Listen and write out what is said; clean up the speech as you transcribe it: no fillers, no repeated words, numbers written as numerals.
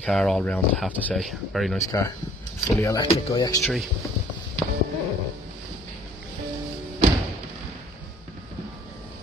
Car all round, I have to say. Very nice car. Fully electric iX3.